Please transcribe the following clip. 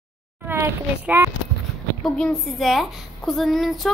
Arkadaşlar, bugün size kuzenimin çok